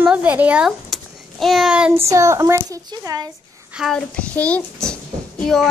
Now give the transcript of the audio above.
A video, and so I'm going to teach you guys how to paint your